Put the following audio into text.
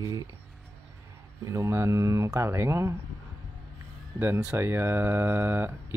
Minuman kaleng dan saya.